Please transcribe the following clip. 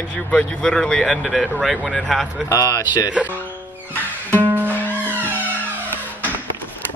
You, but you literally ended it right when it happened. Ah, shit.